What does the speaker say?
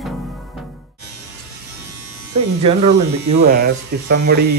So in general, in the US, if somebody